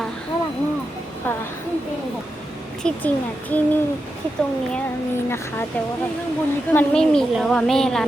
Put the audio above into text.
น่ารักมาก ค่ะ ที่จริงอ่ะที่นี่ที่ตรงเนี้ยมีนะคะ แต่ว่า ข้างบนนี้ก็ มันไม่มีแล้วอ่ะแม่ร้าน